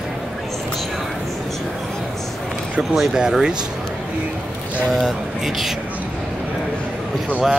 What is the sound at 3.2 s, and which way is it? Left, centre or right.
Speech, centre.